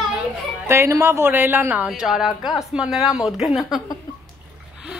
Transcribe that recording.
Տենում ա, որ Էլան ա անճարակը, ասում ա նրա մոտ գնա։